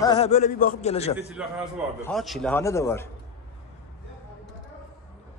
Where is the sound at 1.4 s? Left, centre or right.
Centre.